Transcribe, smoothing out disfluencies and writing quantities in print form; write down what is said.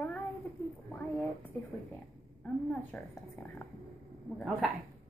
Try to be quiet if we can. I'm not sure if that's gonna happen. We're gonna try. Okay.